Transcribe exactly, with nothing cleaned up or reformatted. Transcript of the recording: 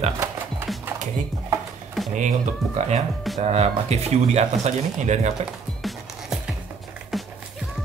Nah, oke. Ini untuk bukanya, kita pakai view di atas aja nih, yang dari H P.